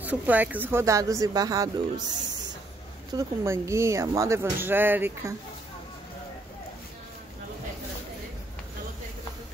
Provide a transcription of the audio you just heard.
Suplex rodados e barrados. Tudo com manguinha, moda evangélica.